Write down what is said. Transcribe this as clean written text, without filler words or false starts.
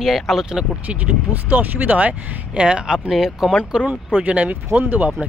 নিয়ে আলোচনা করছি। যদি বুঝতে অসুবিধা হয় আপনি কমেন্ট করুন, প্রয়োজনে আমি ফোন দেবো আপনাকে।